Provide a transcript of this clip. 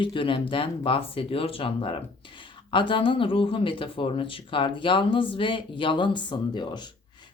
Dönemden bahsediyor canlarım. Adanın ruhu metaforunu çıkardı. Yalnız ve yalınsın diyor.